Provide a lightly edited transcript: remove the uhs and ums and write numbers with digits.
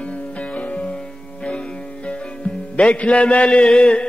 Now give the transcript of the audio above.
Beklemeli.